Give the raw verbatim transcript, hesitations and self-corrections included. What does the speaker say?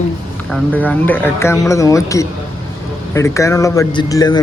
കണ്ട് കണ്ട് ഒക്കെ നമ്മൾ നോക്കി, എടുക്കാനുള്ള ബഡ്ജറ്റില്ലെന്ന്.